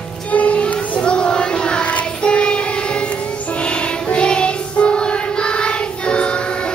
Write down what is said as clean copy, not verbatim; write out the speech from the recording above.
J for my friends and J for my.